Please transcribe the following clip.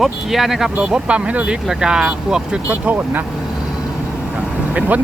บบเกียร์นะครับระบบปั๊มไฮดรอลิกแล้วก็พวกชุด control นะ ก็เป็นผล